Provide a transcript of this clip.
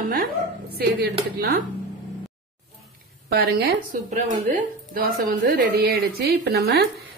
நம்ம செய்து எடுத்துக்கலாம். பாருங்க, சூப்பரா வந்து தோசை வந்து ரெடி ஆயிடுச்சு. இப்ப நம்ம